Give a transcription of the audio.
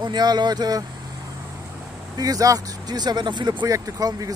Und ja, Leute, wie gesagt, dieses Jahr werden noch viele Projekte kommen. Wie